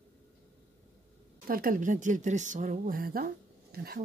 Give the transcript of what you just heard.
طالكه البنات ديال الدراري الصغار هو هذا. كنحاول.